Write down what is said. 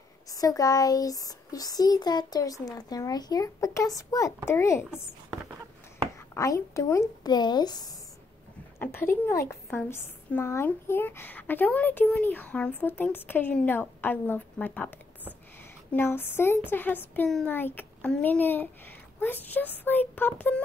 So guys, you see that there's nothing right here, but guess what? There is. I am doing this. I'm putting like foam slime here. I don't want to do any harmful things because you know I love my puppets. Now, since it has been like a minute, let's just like pop them.